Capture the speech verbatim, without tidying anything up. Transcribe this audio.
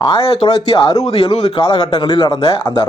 ஆயிரத்தி தொள்ளாயிரத்தி அறுபது எழுபது காலகட்டங்களில் நடந்த அந்த.